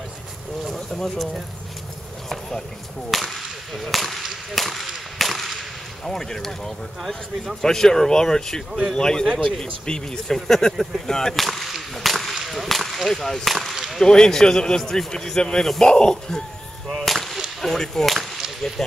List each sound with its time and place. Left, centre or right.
0.7 s speech: centre
3.1 s whip: centre
6.0 s a man's voice: centre
7.0 s speech: centre
7.6 s a man's voice: centre
11.3 s whip: centre
13.9 s a man's voice: centre
15.9 s speech: centre
16.9 s a sound: centre
17.6 s whip: centre
18.8 s speech: centre